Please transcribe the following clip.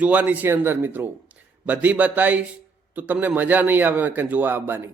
જોવાની છે અંદર મિત્રો. બધી બતાવીશ તો તમને મજા નહીં આવે કંઈ જોવા આવવાની.